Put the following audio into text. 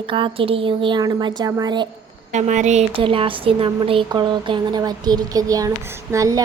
കാത്തിരിക്കുകയാണ് മച്ചാമാരെ. ഏറ്റവും ലാസ്റ്റ് നമ്മുടെ ഈ കുളമൊക്കെ അങ്ങനെ വറ്റിയിരിക്കുകയാണ്. നല്ല.